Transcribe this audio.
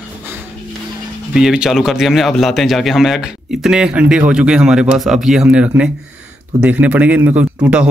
अभी ये भी चालू कर दिया हमने। अब लाते हैं जाके हम एग। इतने अंडे हो चुके हैं हमारे पास, अब ये हमने रखने तो देखने पड़ेंगे इनमें कोई टूटा हो।